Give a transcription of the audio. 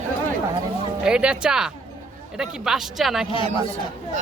এইটা চা, এটা কি বাঁশ চা নাকি?